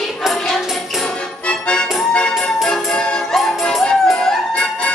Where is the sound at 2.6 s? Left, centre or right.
Centre.